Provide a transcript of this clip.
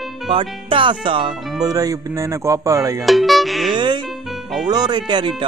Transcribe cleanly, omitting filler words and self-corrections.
பட்டாசா? 50 ரூபாய்க்கு பின்ன என்ன கோப்பா கிடைக்கும்? ஏய், அவ்வளோ ரேட் ஏறிட்டா?